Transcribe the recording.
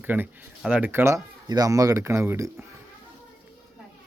അത് അടുക്കള, ഇത് അമ്മ കിടക്കണ വീട്.